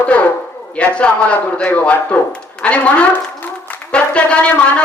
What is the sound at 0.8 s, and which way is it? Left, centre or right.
A woman's voice, centre.